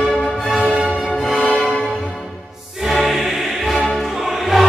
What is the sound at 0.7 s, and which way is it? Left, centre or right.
Music, right.